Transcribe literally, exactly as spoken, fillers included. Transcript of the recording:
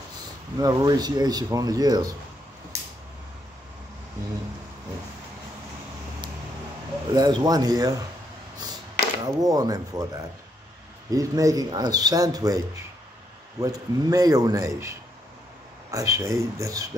Never reached the age of one hundred years. Mm. There's one here. I warn him for that. He's making a sandwich with mayonnaise. I say that's.